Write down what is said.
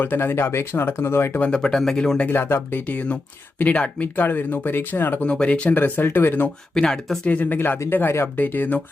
തന്നെ അതിന്റെ അപേക്ഷ നടക്കുന്നതുമായിട്ട് ബന്ധപ്പെട്ട് എന്തെങ്കിലും ഉണ്ടെങ്കിൽ അത് അപ്ഡേറ്റ് ചെയ്യുന്നു. പിന്നീട് അഡ്മിറ്റ് കാർഡ് വരുന്നു, പരീക്ഷ നടക്കുന്നു, പരീക്ഷയുടെ റിസൾട്ട് വരുന്നു, പിന്നെ അടുത്ത സ്റ്റേജ് ഉണ്ടെങ്കിൽ അതിന്റെ കാര്യം അപ്ഡേറ്റ് ചെയ്യുന്നു.